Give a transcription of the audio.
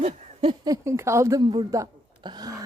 Kaldım burada.